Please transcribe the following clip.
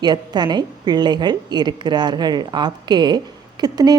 எத்தனை பிள்ளைகள் இருக்கிறார்கள்? ஆப்கே கித்தனே.